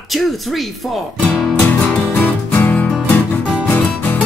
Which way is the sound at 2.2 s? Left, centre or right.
Left.